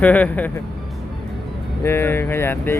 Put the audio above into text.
เออขยันดี